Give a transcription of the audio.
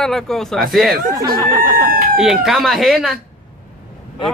La cosa. Así es. Y en cama ajena.